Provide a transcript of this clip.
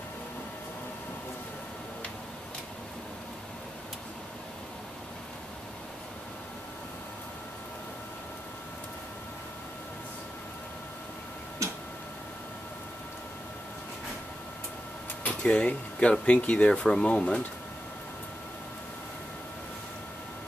Okay, got a pinky there for a moment.